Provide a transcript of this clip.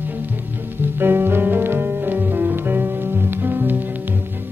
(no speech)